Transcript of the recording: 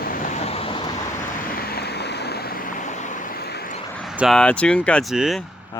자, 지금까지.